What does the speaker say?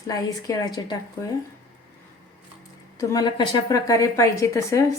Slice केळाचे टाकूया. तुम्हाला कशा प्रकारे पाहिजे तसं.